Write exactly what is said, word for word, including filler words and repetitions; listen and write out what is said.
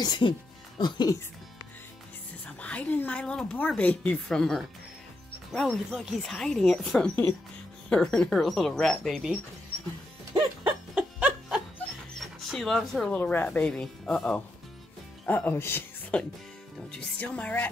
Is he? Oh, he's, he says, I'm hiding my little boar baby from her. Rowie, look, he's hiding it from you. Her and her little rat baby. She loves her little rat baby. Uh-oh. Uh-oh. She's like, don't you steal my rat.